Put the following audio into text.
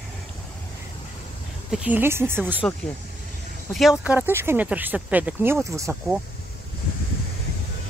Такие лестницы высокие. Вот я вот коротышка 1,65 м, так мне вот высоко.